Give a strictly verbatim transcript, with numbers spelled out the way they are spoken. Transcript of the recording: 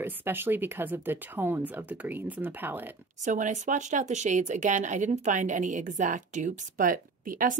Especially because of the tones of the greens in the palette. So when I swatched out the shades, again, I didn't find any exact dupes, but the Essence